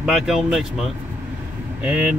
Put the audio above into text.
Back on next month. And